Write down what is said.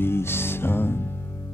Son.